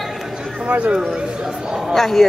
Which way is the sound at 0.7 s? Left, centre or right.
Right.